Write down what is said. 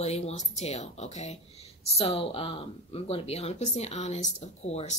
What it wants to tell, okay? So I'm going to be 100% honest, of course.